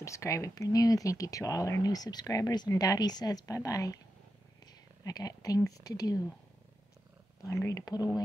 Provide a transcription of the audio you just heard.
Subscribe if you're new. Thank you to all our new subscribers. And Dottie says bye-bye. I got things to do. Laundry to put away.